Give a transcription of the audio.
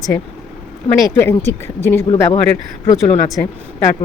আছে, মানে একটু অ্যান্টিক জিনিসগুলো ব্যবহারের প্রচলন আছে। তারপর।